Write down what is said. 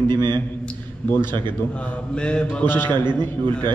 हिंदी में बोल सके तो मैं कोशिश कर लीजिए, you will try.